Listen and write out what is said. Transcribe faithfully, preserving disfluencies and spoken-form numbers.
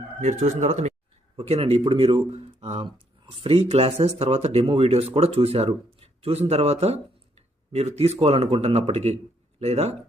మీరు చూసిన తర్వాత మీ- ఓకేనండి, ఇప్పుడు మీరు ఫ్రీ క్లాసెస్ తర్వాత డెమో వీడియోస్ కూడా చూశారు. చూసిన తర్వాత మీరు తీసుకోవాలనుకుంటున్నప్పటికీ లేదా.